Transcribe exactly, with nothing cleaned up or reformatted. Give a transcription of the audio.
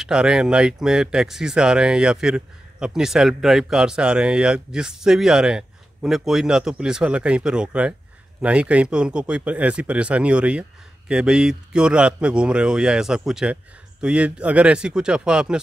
आ रहे हैं, नाइट में टैक्सी से आ रहे हैं या फिर अपनी self drive car से आ रहे हैं या जिससे भी आ रहे हैं, उन्हें कोई ना तो पुलिस वाला कहीं पर रोक रहा है, ना ही कहीं पर उनको कोई ऐसी परेशानी हो रही है कि भाई क्यों रात में घूम रहे हो या ऐसा कुछ है। तो ये अगर ऐसी कुछ अफवाह आपने।